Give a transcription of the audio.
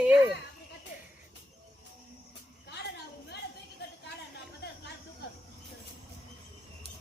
காலை நான் மேல தூக்கி கட்டு காலை, நான் அப்பதான் கால் தூக்காது.